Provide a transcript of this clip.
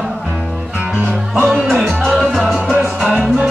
Only other place I know.